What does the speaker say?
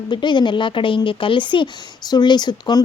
ಬಿಟ್ಟು ಇದನ್ನೆಲ್ಲ ಕಡೆ ಹಿಂಗೆ ಕಲಸಿ ಸುಳ್ಳಿ ಸುತ್ತಕೊಂಡು.